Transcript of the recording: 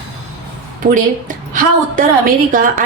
पुढे, हा उत्तर अमेरिका.